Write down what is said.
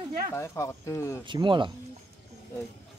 Tsis muaj los?